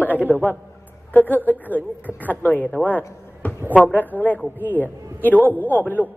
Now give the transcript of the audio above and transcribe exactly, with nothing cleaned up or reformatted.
มันอาจจะแบบว่า ก็เขินเขินขัดขัดๆหน่อยแต่ว่า ความรักครั้งแรกของพี่อ่ะอีหนูเอาหูออกไปเลยลูก